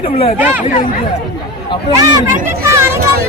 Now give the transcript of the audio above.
அப்புறம்.